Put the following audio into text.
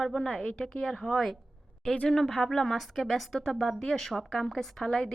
পারবো না, এইটা কি আর হয়? এই জন্য ভাবলাম আজকে ব্যস্ততা বাদ দিয়ে সব কাম কাজ ফালাই।